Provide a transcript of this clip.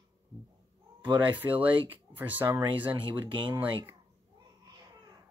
But I feel like for some reason he would gain like